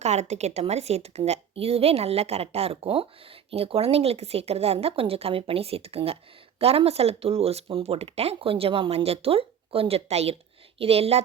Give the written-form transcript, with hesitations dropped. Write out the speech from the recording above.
காரத்துக்கு ஏற்ற மாதிரி சேர்த்துக்குங்க. இதுவே நல்லா கரெக்டாக இருக்கும். நீங்கள் குழந்தைங்களுக்கு சேர்க்குறதா இருந்தால் கொஞ்சம் கம்மி பண்ணி சேர்த்துக்குங்க. கரம் மசாலா தூள் ஒரு ஸ்பூன் போட்டுக்கிட்டேன். கொஞ்சமாக மஞ்சத்தூள், கொஞ்சம் தயிர், இது எல்லா.